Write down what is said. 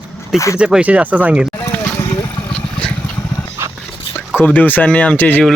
तिकीटचे पैसे जास्त सांगितले. खूप दिवसांनी आमचे जीव.